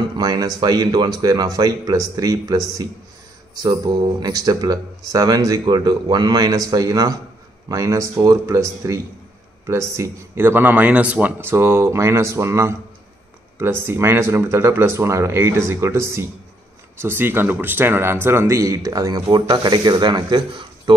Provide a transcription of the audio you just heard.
Minus 5 into 1 ஸ்கொயர்னா 5 plus 3 plus c. So இப்போது next ஸ்டெப்பில் 7 is equal to 1 minus 5னா minus 4 plus 3 plus c. இதை பண்ணால் minus 1. So minus 1னா plus C, minus 1 இப்படி தள்ளிட்டா plus 1 ஆகிடும். 8 is equal to c. So c கண்டுபிடிச்சிட்டா என்னோடய answer வந்து 8. அது இங்கே போட்டால் கிடைக்கிறதா எனக்கு.